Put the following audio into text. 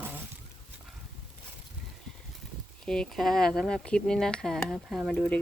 โอเคค่ะสำหรับคลิปนี้นะคะ พามาดูเ